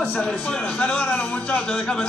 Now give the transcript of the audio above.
Versión. Bueno, saludar a los muchachos, déjame.